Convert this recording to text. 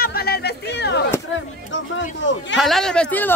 Para el vestido. Jalar el vestido.